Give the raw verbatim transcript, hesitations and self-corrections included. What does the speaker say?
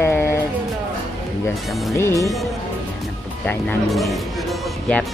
Hanggang sa muli. Ayan ang pagkain namin ngayon.